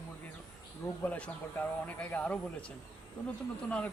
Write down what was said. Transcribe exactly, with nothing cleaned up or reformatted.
মুরগির রোগবালাই সম্পর্কে আরও অনেক আগে আরও বলেছেন। তো নতুন নতুন অনেক।